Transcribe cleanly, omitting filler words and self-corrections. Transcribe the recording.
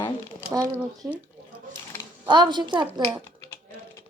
Ver bir bakayım. Aa, bu çok tatlı.